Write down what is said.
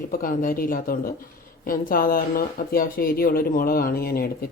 ഇപ്പോൾ കാന്താരി ഇല്ലാത്തതുകൊണ്ട് ഞാൻ സാധാരണ അത്യാവശ്യം എരിയുള്ളൊരു മുളകാണ് ഞാൻ.